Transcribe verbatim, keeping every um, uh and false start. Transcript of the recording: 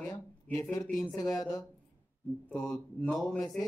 गया, ये फिर तीन से गया दस, तो नौ में से।